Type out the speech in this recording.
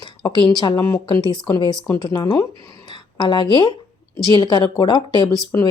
ఒక ఇంచు అల్లం ముక్కను తీసుకొని వేసుకుంటున్నాను. అలాగే జీలకర్ర కూడా ఒక టేబుల్ స్పూన్.